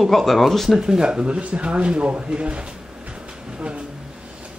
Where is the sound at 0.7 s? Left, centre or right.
Centre.